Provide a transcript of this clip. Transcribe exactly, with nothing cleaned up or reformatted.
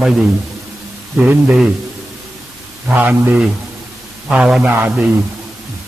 ไม่ดี ศีลดี ทานดี ภาวนาดี